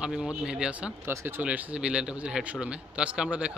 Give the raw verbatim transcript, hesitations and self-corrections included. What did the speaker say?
আমি মোহাম্মদ মেহেদী হাসান। তো আজকে চলে এসেছি বিল্লাল এন্টারপ্রাইজের হেড শোরুমে। তো আজকে আমরা দেখা।